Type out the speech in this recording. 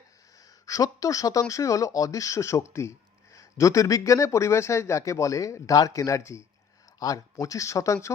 70%ই হলো অদৃশ্য শক্তি, জ্যোতির্বিজ্ঞানের পরিভাষায় যাকে বলে ডার্ক এনার্জি, আর 25%